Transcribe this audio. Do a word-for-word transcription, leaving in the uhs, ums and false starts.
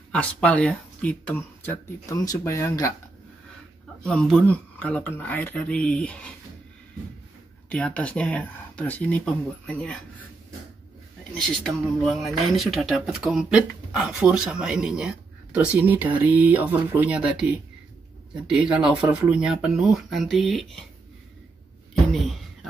Aspal ya, hitam, cat hitam supaya nggak ngembun kalau kena air dari di atasnya ya. Terus ini pembuangannya. Nah, ini sistem pembuangannya, ini sudah dapat komplit afur sama ininya. Terus ini dari overflow-nya tadi. Jadi kalau overflow-nya penuh nanti ini.